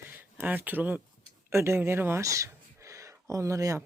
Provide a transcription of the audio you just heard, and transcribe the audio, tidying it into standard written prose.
Ertuğrul'un ödevleri var. Onları yap.